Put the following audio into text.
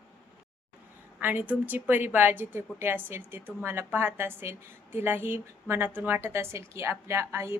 आणि तुमची परिबाळ जिथे कुठे असेल ते तुम्हाला पाहत असेल, तिलाही मनातून वाटत असेल की आपल्या आई.